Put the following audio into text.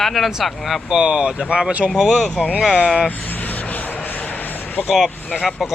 ร้านนรันศักดิ์นะครับ ก็จะพามาชม power ของ ประกอบนะครับประกอบ